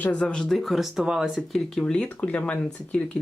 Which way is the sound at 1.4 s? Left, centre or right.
Centre.